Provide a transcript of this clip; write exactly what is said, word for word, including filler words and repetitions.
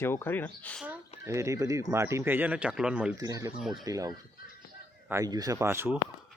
એવું ખરી ને, એ બધી માટી પી જાય ને, ચકલોને મળતી નહીં, એટલે હું મોટી લાવું છું. આવી ગયું છે પાછું.